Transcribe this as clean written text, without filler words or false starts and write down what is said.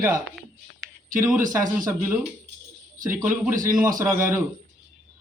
తిరువూరు శాసనసభ్యులు శ్రీ కొలికపూడి శ్రీనివాసరావు గారు.